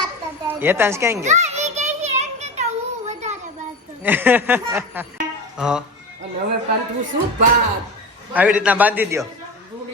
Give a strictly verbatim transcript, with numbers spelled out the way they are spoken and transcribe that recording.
હેતાંશ ક્યાં ગયો? હા. અને હવે બાંધું છું ભાત. આવી રીતના બાંધી દ્યો.